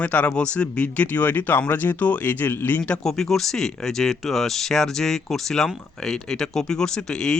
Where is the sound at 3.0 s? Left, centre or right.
Centre.